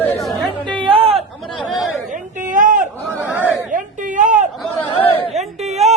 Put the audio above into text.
NTR, NTR, NTR, NTR.